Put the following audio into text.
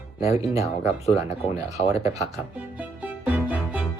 แล้วอินเหนากับสุหลานอากงเนี่ยเขาก็ได้ไปพักครับ